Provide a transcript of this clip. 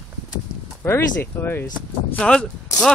Where is he? Oh, there he is. So how's...